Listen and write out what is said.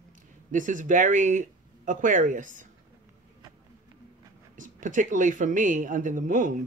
This is very Aquarius, particularly for me under the moon.